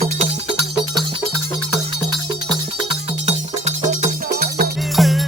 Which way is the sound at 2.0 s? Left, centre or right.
Centre.